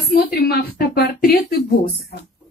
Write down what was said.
Смотрим автопортреты Босха.